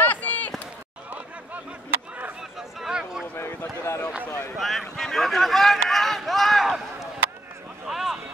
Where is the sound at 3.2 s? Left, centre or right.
Left.